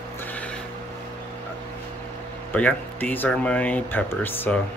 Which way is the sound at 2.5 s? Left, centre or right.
Centre.